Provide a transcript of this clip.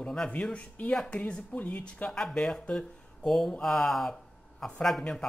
Coronavírus e a crise política aberta com a fragmentação.